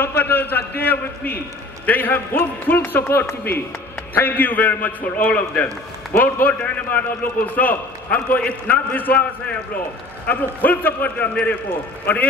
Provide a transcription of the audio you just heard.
Supporters are there with me. They have good full support to me. Thank you very much for all of them. बहुत बहुत धन्यवाद आप लोग को सब। हमको इतना विश्वास है आप लोग फुल सपोर्ट दिया मेरे को और।